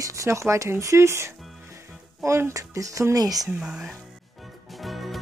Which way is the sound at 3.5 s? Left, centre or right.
Centre.